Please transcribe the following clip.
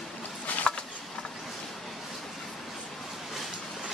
(no speech)